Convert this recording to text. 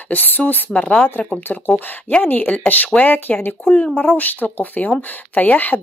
السوس، مرات راكم تلقوا يعني الاشواك، يعني كل مرة واش تلقوا فيهم. فيا.